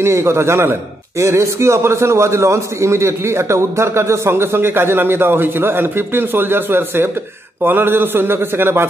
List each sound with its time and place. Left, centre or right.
0.0 s a man's voice: right